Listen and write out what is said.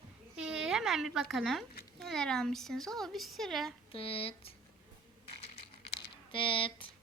Hemen bir bakalım. Neler almışsınız? Oo, bir sürü. Tıt. Tıt.